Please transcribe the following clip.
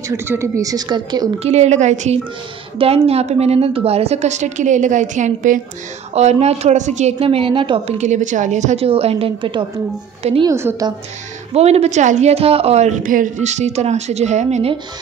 छोटे छोटे पीसेस करके उनकी लेयर लगाई थी। Then यहाँ पे मैंने ना दोबारा से कस्टर्ड की लेयर लगाई थी एंड पे, और ना थोड़ा सा केक ना मैंने ना टॉपिंग के लिए बचा लिया था, जो एंड एंड पे टॉपिंग पे नहीं यूज़ होता, वो मैंने बचा लिया था। और फिर इसी तरह से जो है मैंने।